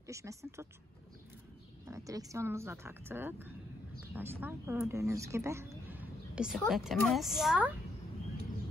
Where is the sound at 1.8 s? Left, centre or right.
Centre.